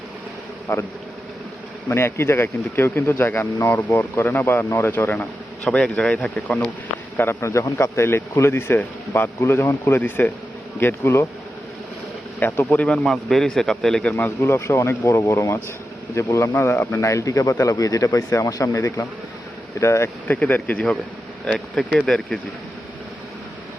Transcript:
আর মানে একই জায়গায় কিন্তু কেউ কিন্তু জায়গা নড়বড় করে না বা নড়ে চড়ে না, সবাই এক জায়গায় থাকে। কারণ আপনার যখন কাপ্তাই লেক খুলে দিছে, বাঁধগুলো যখন খুলে দিছে, গেটগুলো, এত পরিমাণ মাছ বেরিয়েছে। কাপ্তাই লেকের মাছগুলো অবশ্য অনেক বড় বড় মাছ, যে বললাম না আপনার নাইল টিকা বা তেলাপুয়া যেটা পাইছে আমার সামনে দেখলাম, এটা 1 থেকে 1.5 কেজি হবে, 1 থেকে 1.5 কেজি।